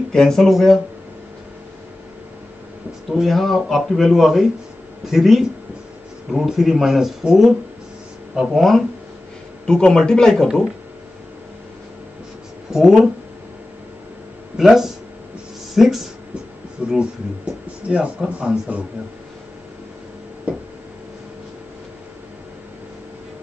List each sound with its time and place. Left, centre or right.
0.1 s speech: centre
3.1 s speech: centre
9.7 s a man's voice: centre
12.7 s speech: centre
14.6 s speech: centre
16.8 s speech: centre